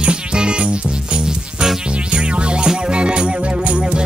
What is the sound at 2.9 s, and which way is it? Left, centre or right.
Music, right.